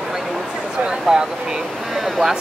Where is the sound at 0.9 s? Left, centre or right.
Centre.